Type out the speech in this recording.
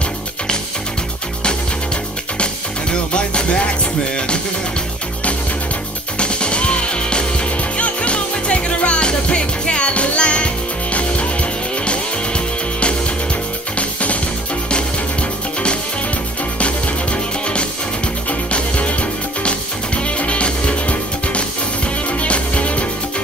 I know, mine's maxed, man. Y'all come on, we're taking a ride in the pink Cadillac.